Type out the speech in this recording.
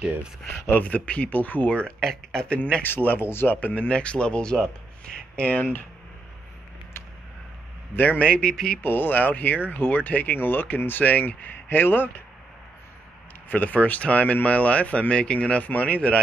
Of the people who are at the next levels up and the next levels up. And there may be people out here who are taking a look and saying, hey, look, for the first time in my life, I'm making enough money that I